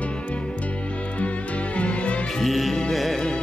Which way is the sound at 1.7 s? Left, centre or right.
Left.